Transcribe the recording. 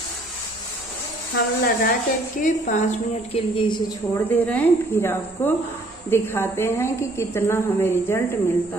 हम लगा करके 5 मिनट के लिए इसे छोड़ दे रहे हैं, फिर आपको दिखाते हैं कि कितना हमें रिजल्ट मिलता।